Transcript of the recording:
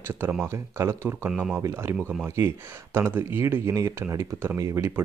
நட்சத்திரமாக களத்தூர் கண்ணம்மாவில் அறிமுகமாகி தனது ஈடு இணையற்ற நடிப்பு திறமையை வெளிப்படுத்தி.